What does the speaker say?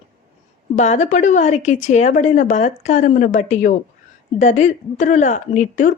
బాధపడు వారికి చేయబడిన బలాత్కారమును బట్టియు, దరిద్రుల.